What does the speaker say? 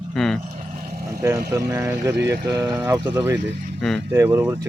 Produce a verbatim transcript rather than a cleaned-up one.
हम्म, आणि त्यानंतर न घरी एक आवताचा बैल आहे, हम्म. त्याबरोबर.